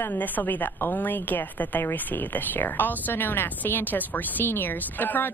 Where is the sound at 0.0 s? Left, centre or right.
Left.